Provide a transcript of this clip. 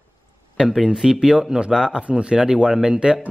En principio nos va a funcionar igualmente.